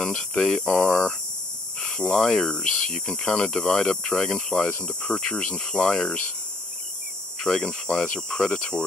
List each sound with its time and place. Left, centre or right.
0.0 s a sound: left
0.4 s speech: centre
1.8 s snake: left
2.0 s speech: centre
5.1 s speech: centre
7.3 s speech: centre
8.0 s speech: left